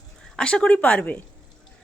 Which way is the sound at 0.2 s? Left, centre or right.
Centre.